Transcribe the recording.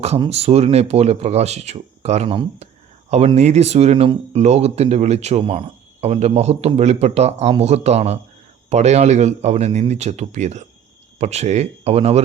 മുഖം സൂര്യനെ പോലെ പ്രകാശിച്ചു. കാരണം അവൻ നീതിസൂര്യനും ലോകത്തിന്റെ വെളിച്ചവുമാണ്. അവന്റെ മഹത്വം വെളിപ്പെട്ട ആ മുഖത്താണ് പടയാളികൾ അവനെ നിന്ദിച്ച് തുപ്പിയത്. പക്ഷേ അവൻ.